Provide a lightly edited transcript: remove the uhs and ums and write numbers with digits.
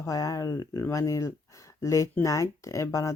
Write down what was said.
হয়, আর মানে late night বানাতে।